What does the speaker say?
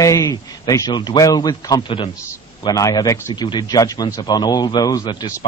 They shall dwell with confidence when I have executed judgments upon all those that despise.